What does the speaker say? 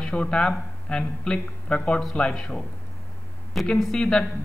Slideshow tab and click Record Slideshow. You can see that